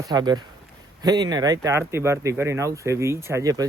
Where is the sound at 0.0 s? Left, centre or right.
Centre.